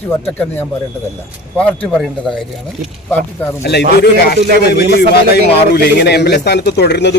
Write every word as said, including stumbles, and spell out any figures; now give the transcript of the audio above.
ഒറ്റക്കെന്ന് ഞാൻ പറയേണ്ടതല്ല, പാർട്ടി പറയേണ്ടത് കാര്യമാണ്. പാർട്ടിക്കാരും അല്ല, ഇതൊരു രാഷ്ട്രീയമായി വലിയ വിവാദമായി മാറൂലേ ഇങ്ങനെ M L A സ്ഥാനത്ത് തുടരുന്നത്?